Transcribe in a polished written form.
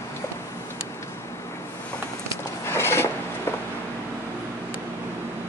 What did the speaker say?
(no speech)